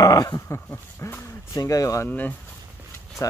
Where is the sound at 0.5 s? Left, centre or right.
Left.